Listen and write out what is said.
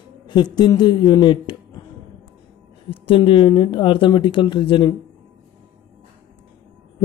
15th unit arithmetical reasoning.